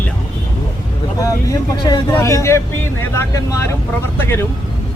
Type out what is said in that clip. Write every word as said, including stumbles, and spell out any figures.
B J P നേതാക്കന്മാരും പ്രവർത്തകരും.